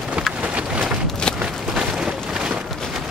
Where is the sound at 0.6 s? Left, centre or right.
Right.